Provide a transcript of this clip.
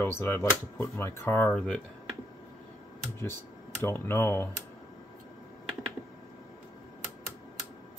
That I'd like to put in my car that I just don't know.